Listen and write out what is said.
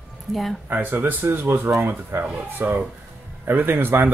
Yeah. All right, so this is what's wrong with the tablet. So everything is lined